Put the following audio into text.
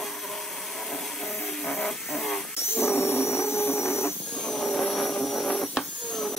(no speech)